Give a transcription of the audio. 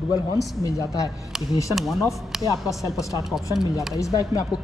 Dual horns मिल जाता है। Ignition on off पे आपका सेल्फ स्टार्ट का ऑप्शन मिल जाता है। इस बाइक में आपको।